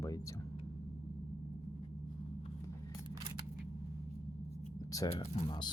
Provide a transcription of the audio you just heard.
Це у нас.